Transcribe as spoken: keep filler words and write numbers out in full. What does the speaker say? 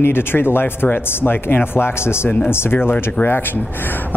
Need to treat the life threats like anaphylaxis and, and severe allergic reaction.